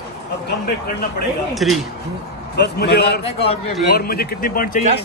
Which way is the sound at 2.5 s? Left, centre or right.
Left.